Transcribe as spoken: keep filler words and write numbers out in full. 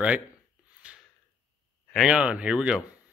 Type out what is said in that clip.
Right? Hang on, here we go.